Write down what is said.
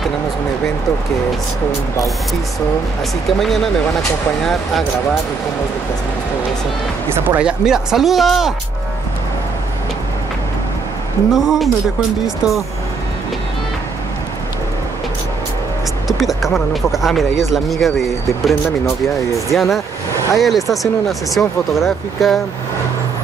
Tenemos un evento que es un bautizo, así que mañana me van a acompañar a grabar y cómo es lo que hacemos todo eso. Y está por allá. ¡Mira! ¡Saluda! No, me dejó en visto. Estúpida cámara no enfoca. Ah, mira, ahí es la amiga de Brenda, mi novia, ella es Diana. Ahí le está haciendo una sesión fotográfica.